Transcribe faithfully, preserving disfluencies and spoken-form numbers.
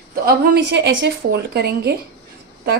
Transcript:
तो अब हम इसे ऐसे फोल्ड करेंगे।